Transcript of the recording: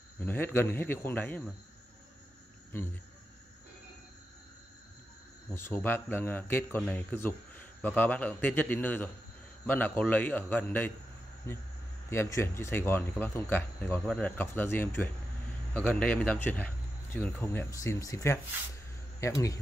Nó hết gần hết cái khoang đáy mà. Một số bác đang kết con này cứ dục và các bác đã Tết nhất đến nơi rồi. Bác nào có lấy ở gần đây nhé, thì em chuyển, chứ Sài Gòn thì các bác thông cảm, Sài Gòn các bác đặt cọc ra riêng em chuyển. Ở gần đây em mới dám chuyển hàng, chứ còn không em xin phép em nghỉ.